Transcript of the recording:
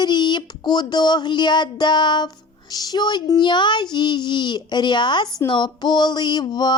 Ріпку доглядав, щодня її рясно поливав.